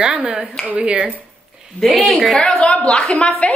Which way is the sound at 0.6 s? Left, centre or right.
Right.